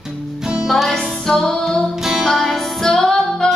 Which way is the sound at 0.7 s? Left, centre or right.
Centre.